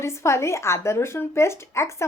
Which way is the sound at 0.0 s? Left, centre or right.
Left.